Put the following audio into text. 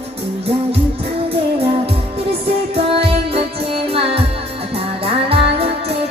ရယူထားခဲ့တာဒီစိတ်ပေါ်အိမ်မထဲမှာအခါကလာရောက်တဲ့။